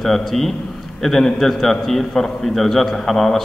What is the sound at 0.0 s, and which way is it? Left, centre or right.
A man's voice, centre.